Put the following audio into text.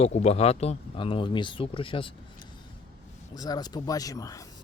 Соку багато, а ну вміст цукру зараз. Зараз побачимо.